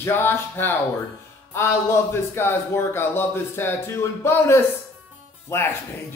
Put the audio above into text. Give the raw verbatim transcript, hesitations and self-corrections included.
Josh Howard. I love this guy's work. I love this tattoo. And bonus, flash pages.